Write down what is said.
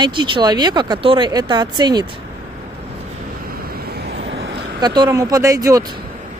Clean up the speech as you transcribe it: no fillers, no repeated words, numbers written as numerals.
Найти человека, который это оценит, которому подойдет.